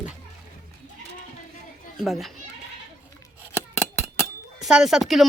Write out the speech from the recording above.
बघा, 7.5 किलो.